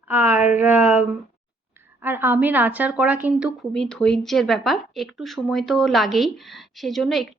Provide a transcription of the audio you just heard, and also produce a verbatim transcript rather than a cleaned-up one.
আর আর আমের আচার করা কিন্তু খুবই ধৈর্যের ব্যাপার, একটু সময় তো লাগেই, সেজন্য।